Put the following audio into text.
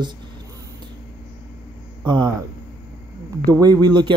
The way we look